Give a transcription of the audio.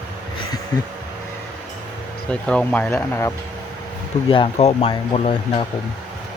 ใส่กรองใหม่แล้วนะครับ ทุกอย่างก็ใหม่หมดเลยนะครับผม